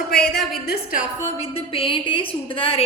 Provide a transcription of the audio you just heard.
روپے دا، with stuff, with paint ایہہ سوٹ دا۔